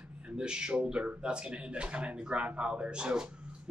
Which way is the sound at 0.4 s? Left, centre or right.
Centre.